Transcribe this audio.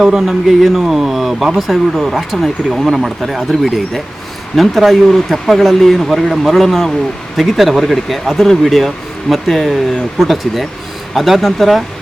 ಅವರು ನಮಗೆ ಏನು ಬಾಬಾ ಸಾಹೇಬರು ರಾಷ್ಟ್ರ ನಾಯಕರಿಗೆ ಅವಮಾನ ಮಾಡ್ತಾರೆ, ಅದ್ರ ವಿಡಿಯೋ ಇದೆ. ನಂತರ ಇವರು ತೆಪ್ಪಗಳಲ್ಲಿ ಏನು ಹೊರಗಡೆ ಮರಳನ್ನು ತೆಗಿತಾರೆ ಹೊರಗಡೆಗೆ, ಅದರ ವಿಡಿಯೋ ಮತ್ತು ಫೋಟೋಸ್ ಇದೆ. ಅದಾದ ನಂತರ.